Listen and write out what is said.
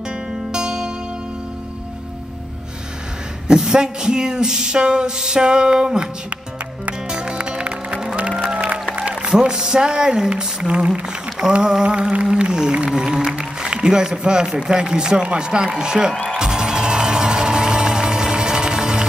And thank you so, so much for Silent Snow. Oh, yeah. You guys are perfect. Thank you so much. Dankeschön.